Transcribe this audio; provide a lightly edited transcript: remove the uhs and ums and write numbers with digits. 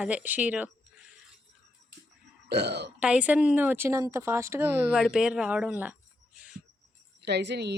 అదే shero. Tyson వచ్చినంత ఫాస్ట్గా వాడి పేరు రావడంలా. టైసన్.